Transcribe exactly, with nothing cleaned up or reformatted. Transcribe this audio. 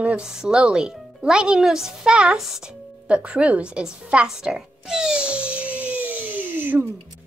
Moves slowly. Lightning moves fast, but Cruz is faster.